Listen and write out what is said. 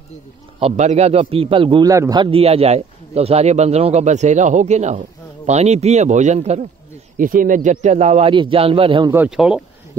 और बरगद और पीपल गूलर भर दिया जाए तो सारे बंदरों का बसेरा हो कि ना हो। पानी पिए, भोजन करो। इसी में जट्टे लावारिस जानवर है उनको छोड़ो।